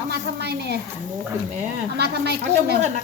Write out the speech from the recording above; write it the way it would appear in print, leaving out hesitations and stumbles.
เอามาทำไมเนี่ย หมูขึ้นแม่ เอามาทำไมกุ้งเนี่ย